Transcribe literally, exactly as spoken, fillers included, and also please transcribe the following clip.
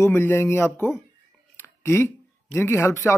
दो मिल जाएंगी आपको की, जिनकी हेल्प से आप।